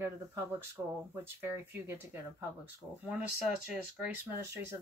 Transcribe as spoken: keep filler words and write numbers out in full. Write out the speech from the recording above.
Go to the public school, which very few get to go to public school. One of such is Grace Ministries of